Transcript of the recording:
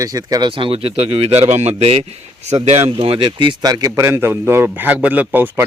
शेतकऱ्याला सांगू इच्छितो की विदर्भामध्ये सध्या म्हणजे 30 तारखेपर्यंत भाग बदलत पाऊस.